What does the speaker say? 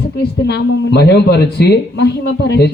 క్రీస్తు నామమును మహిమపరిచి మహిమపరచి.